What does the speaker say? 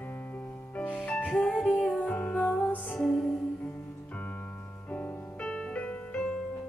그리운 모습.